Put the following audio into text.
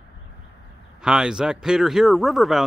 Hi, Zach Pater here, River Valley.